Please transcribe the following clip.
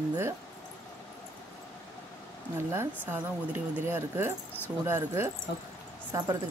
வந்து நல்லா சாதம் உதிரி உதிரியாக இருக்குது, சூடாக இருக்குது, சாப்பிட்றதுக்கு.